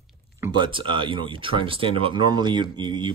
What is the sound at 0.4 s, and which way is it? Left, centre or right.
Speech, centre.